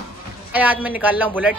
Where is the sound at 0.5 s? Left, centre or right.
Centre.